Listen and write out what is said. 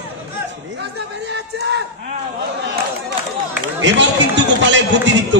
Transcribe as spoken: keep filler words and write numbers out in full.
এবার কিন্তু গোপালের বুদ্ধিদীপ্ত।